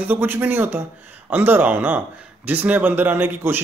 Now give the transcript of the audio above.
तो कुछ भी नहीं होता। अंदर आओ ना। जिसने अब अंदर आने की कोशिश।